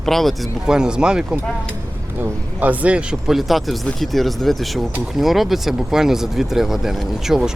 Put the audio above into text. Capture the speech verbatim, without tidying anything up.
Справитись буквально з Мавіком ази, щоб політати, взлетіти і роздивитися, що вокруг нього робиться, буквально за дві-три години. Нічого важкого.